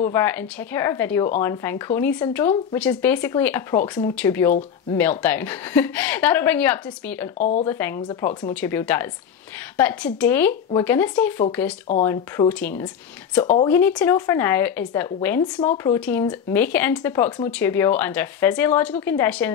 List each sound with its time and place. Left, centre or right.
0.0 s speech: centre
7.3 s speech: left
7.6 s speech: centre